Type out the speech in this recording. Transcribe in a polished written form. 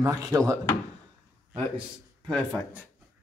Immaculate. It's perfect.